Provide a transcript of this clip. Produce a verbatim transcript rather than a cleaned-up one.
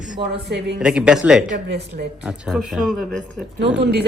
বড় সেভিংস। এটা কি bracelet? এটা ব্রেসলেট। খুব আচ্ছা আচ্ছা। সুন্দর ব্রেসলেট। নতুন ডিজাইন।